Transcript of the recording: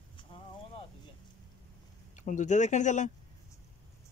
ہاں، اوہ نس گیا۔ ہن دوجا دیکھن چلاں۔